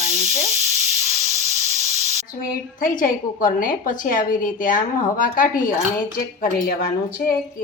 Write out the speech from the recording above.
છે. 5 મિનિટ થઈ જાય કુકરને, પછી આવી રીતે આમ હવા કાઢી અને ચેક કરી લેવાનું છે કે.